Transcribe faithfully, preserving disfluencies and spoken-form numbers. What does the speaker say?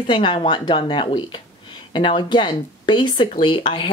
I want done that week. And now again, basically I